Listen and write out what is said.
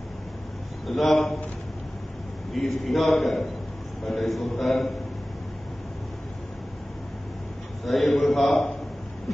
Setelah diisytiharkan sebagai Sultan, saya berhak.